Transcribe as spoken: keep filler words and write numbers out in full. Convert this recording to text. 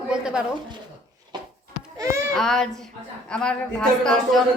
বলতে পারো। আজ আমার ভাস্তার জন্ম।